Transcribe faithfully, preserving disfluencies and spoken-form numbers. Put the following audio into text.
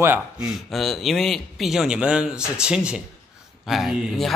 说呀，嗯嗯，因为毕竟你们是亲戚，哎，你还。